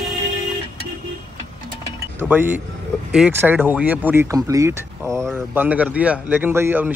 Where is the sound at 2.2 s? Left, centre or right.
Centre.